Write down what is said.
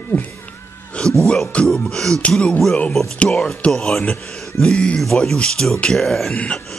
Welcome to the realm of Darthon. Leave while you still can.